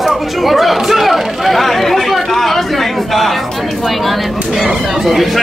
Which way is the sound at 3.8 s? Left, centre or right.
Centre.